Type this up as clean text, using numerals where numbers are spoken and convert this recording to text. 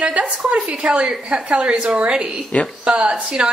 That's quite a few calories already. Yep. But, you know,